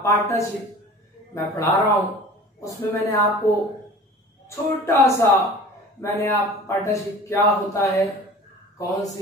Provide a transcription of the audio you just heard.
Partnership मैं पढ़ा रहा हूँ, उसमें मैंने आपको छोटा सा मैंने आप पार्टनरशिप क्या होता है, कौन सी।